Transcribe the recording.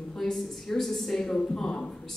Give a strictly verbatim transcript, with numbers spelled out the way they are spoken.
Places. Here's a sago palm for